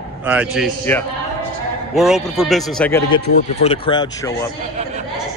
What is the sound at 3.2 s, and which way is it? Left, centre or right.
Speech, centre.